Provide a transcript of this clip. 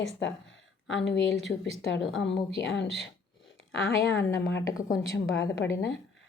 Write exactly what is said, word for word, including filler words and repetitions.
వేస్తా అని వేలు చూపిస్తాడు అమ్ముకి అంష్. ఆయా అన్న మాటకు కొంచెం బాధపడినా.